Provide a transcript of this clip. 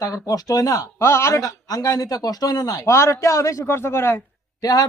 তারপর কষ্ট হয় না? হ্যাঁ, আর আঙ্গায় নিতে কষ্ট হয় না নাই? আর টেহা বেশি খরচ করে। টেহা।